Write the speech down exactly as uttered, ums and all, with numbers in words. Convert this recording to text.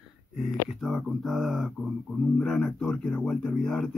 eh, que estaba contada con, con un gran actor que era Walter Vidarte.